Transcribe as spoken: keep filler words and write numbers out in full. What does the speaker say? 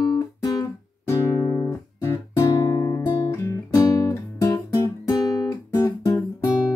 (no speech)